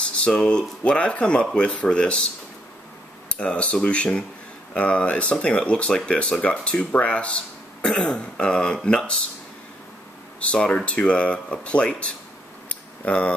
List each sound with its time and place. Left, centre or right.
0.2 s speech: centre
3.3 s speech: centre
10.4 s speech: centre
12.6 s a sound: left